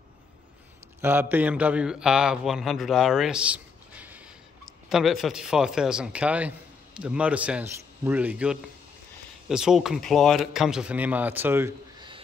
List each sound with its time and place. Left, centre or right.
1.0 s a man's voice: centre